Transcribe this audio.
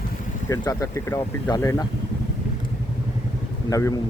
त्यांचं आता तिकडं ऑफिस झालं आहे ना नवी मुंबई.